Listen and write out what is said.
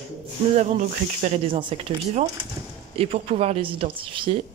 Nous avons donc récupéré des insectes vivants et pour pouvoir les identifier,